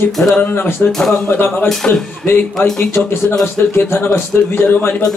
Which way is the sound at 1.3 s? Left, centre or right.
Left.